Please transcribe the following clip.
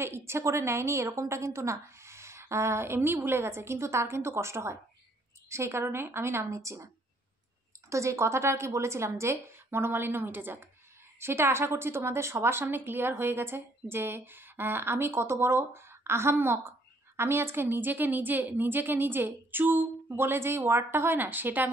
ইচ্ছে করে নেয়নি এরকমটা কিন্তু না, এমনিই ভুলে গেছে, কিন্তু তার কিন্তু কষ্ট হয়, সেই কারণে আমি নাম নিচ্ছি না। তো যে কথাটা আর কি বলেছিলাম যে মনোমালিন্য মিটে যাক, সেটা আশা করছি তোমাদের সবার সামনে ক্লিয়ার হয়ে গেছে যে আমি কত বড় আহাম্মক। আমি আজকে নিজেকে নিজে চু বলে যেই ওয়ার্ডটা হয় না, সেটা আমি।